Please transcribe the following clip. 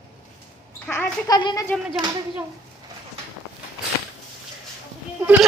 हाँ ऐसे कर लेना जब मैं जहाँ पे भी जाऊँ।